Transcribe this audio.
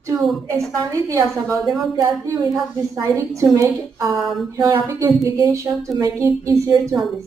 To expand ideas about democracy, we have decided to make a geographic explication to make it easier to understand.